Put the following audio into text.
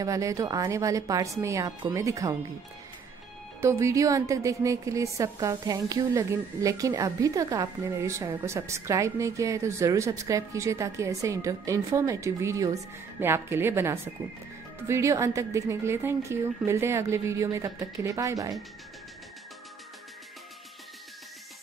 वाले हैं, तो आने वाले पार्ट्स में ये आपको मैं दिखाऊंगी। तो वीडियो अंत तक देखने के लिए सबका thank you. लेकिन अभी तक आपने मेरे चैनल को सब्सक्राइब नहीं किया है तो ज़रूर सब्सक्राइब कीजिए ताकि ऐसे इंफॉर्मेटिव वीडियोस मैं आपके लिए बना सकूं। तो वीडियो अंत तक देखने के लिए thank you. मिलते हैं अगले वीडियो में, तब तक के लिए बाय बाय।